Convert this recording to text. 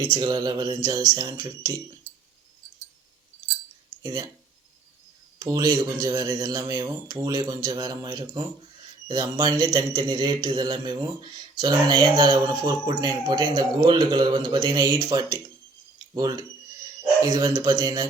Beach கலரில் வந்துச்சு, அது 750. இதுதான் பூலே. இது கொஞ்சம் வேறு, இது எல்லாமேவும் பூலே கொஞ்சம் வேறு மாதிரி இருக்கும். இது அம்பானிலே தனித்தனி ரேட்டு இது எல்லாமேவும். ஸோ நம்ம நயன்தாரா ஒன்று 449 போட்டேன். இந்த கோல்டு கலர் வந்து பார்த்திங்கன்னா 840 கோல்டு. இது வந்து பார்த்திங்கன்னா.